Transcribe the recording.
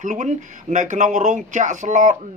ខ្លួននៅក្នុងរោងចក្រស្ល។